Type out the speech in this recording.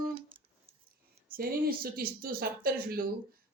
శనిని స్తుతిస్తూ సప్తఋషులు.